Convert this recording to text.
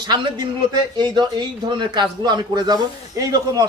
সামনের দিনগুলোতে এই ধরনের কাজগুলো আমি করে যাব। এইরকম।